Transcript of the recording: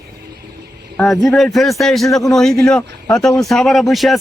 জিবরাইল ফেরেশতা এসে যখন ওহী দিল, তখন সাহাবারা বসে আছে।